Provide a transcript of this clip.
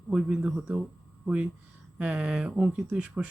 ওই বিন্দু হতে ওই অঙ্কিত স্পর্শ।